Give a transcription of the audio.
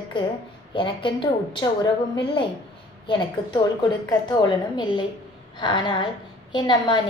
எனக்கென்று உற்ற உறவும் இல்லை, எனக்கு தோள் கொடுக்க தோழனும் இல்லை. ஆனால் என் அம்மா.